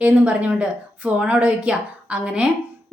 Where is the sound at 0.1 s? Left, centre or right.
Right.